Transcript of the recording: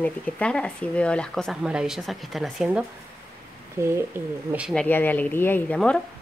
Etiquetar, así veo las cosas maravillosas que están haciendo, que me llenaría de alegría y de amor.